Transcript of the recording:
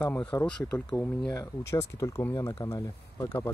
Самые хорошие только у меня участки, только у меня на канале. Пока-пока.